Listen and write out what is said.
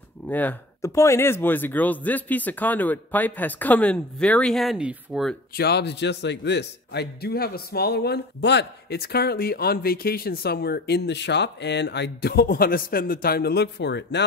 Yeah. The point is, boys and girls, this piece of conduit pipe has come in very handy for jobs just like this. I do have a smaller one, but it's currently on vacation somewhere in the shop and I don't want to spend the time to look for it. Now,